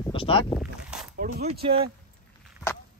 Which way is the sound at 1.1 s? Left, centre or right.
Right.